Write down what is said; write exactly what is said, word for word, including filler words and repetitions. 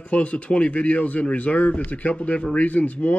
Close to twenty videos in reserve. It's a couple different reasons. One,